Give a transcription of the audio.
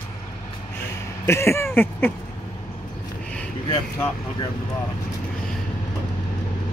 You grab the top, I'll grab the bottom.